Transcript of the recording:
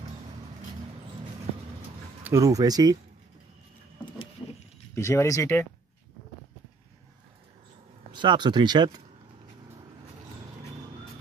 Roof AC, पीछे वाली सीटें, साफ सुथरी छत।